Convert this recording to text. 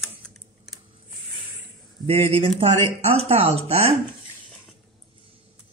Deve diventare alta alta, eh?